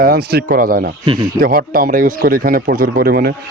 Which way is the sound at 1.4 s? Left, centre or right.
Right.